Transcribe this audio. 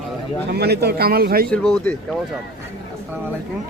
সম্মানিত কামাল ভাই। শিল্পপতি কেমন সাহেব? আসসালামু আলাইকুম।